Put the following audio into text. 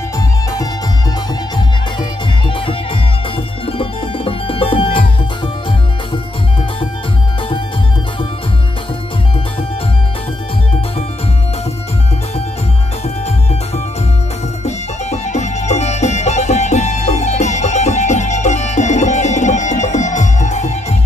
(no speech)